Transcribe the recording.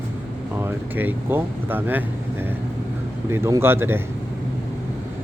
이렇게 있고, 그 다음에 우리 농가들의.